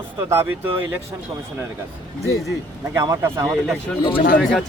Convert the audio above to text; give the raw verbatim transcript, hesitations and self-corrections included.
সমস্ত দাবি তো ইলেকশন কমিশনের কাছে, জি জি, নাকি আমার কাছে? আমাদের কাছে। ইলেকশন কমিশনের কাছে।